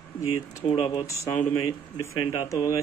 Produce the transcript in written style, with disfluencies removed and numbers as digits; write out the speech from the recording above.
ये थोड़ा बहुत साउंड में डिफरेंट आता होगा।